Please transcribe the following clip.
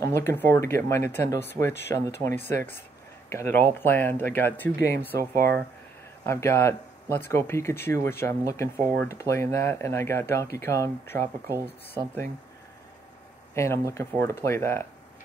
I'm looking forward to getting my Nintendo Switch on the 26th. Got it all planned. I got 2 games so far. I've got Let's Go Pikachu, which I'm looking forward to playing that, and I got Donkey Kong Tropical something, and I'm looking forward to play that.